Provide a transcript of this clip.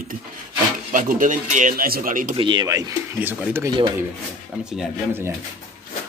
Para que ustedes entiendan esos calitos que lleva ahí. Y esos calitos que lleva ahí, ve. Déjame enseñar, déjame enseñar.